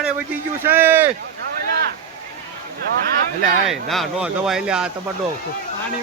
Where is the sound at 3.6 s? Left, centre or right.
Centre.